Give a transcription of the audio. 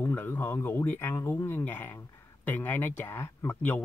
Phụ nữ họ rủ đi ăn uống nhà hàng, tiền ai nấy trả, mặc dù.